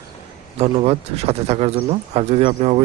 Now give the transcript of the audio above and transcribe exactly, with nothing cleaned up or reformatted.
ধন্যবাদ সাথে থাকার জন্য। আর যদি আপনি অবশ্যই।